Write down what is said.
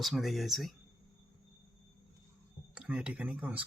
मध्ये घ्यायचं आहे आणि या ठिकाणी कंस.